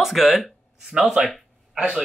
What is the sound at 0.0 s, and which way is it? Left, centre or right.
Speech, centre.